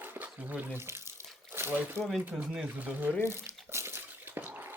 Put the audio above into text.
Сьогодні лайтовенько знизу до гори.